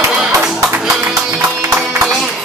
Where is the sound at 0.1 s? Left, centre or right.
Centre.